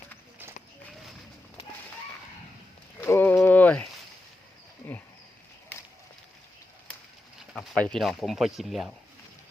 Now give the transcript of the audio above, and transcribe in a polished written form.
โอ้ย เอาไปพี่น้องผมพอกินแล้ว